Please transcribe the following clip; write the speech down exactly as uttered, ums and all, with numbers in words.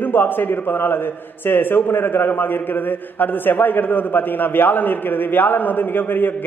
இரும்பு ஆக்சைடு இருப்பதனால் அது செ- சிவப்பு நிற கிரகமாக இருக்கிறது. அடுத்து செவ்வாய்க்கு அடுத்து வந்து பார்த்தீங்கன்னா வியாழன் இருக்கிறது. வியாழன் வந்து மிகப்பெரிய.